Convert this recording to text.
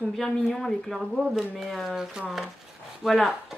Sont bien mignons avec leur gourde, mais enfin voilà.